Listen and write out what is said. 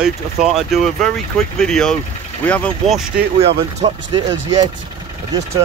I thought I'd do a very quick video. We haven't washed it, we haven't touched it as yet. I just turned